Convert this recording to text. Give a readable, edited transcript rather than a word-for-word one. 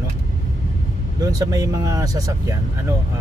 No? Doon sa may mga sasakyan, ano,